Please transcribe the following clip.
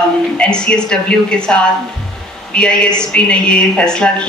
NCSW के साथ BISP ने ये फैसला किया।